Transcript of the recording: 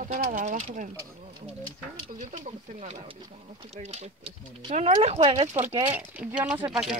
Atorada, abajo vemos. Pues yo tampoco sé nada ahorita, nomás que traigo puesto esto. No, no le juegues porque yo no sé para qué.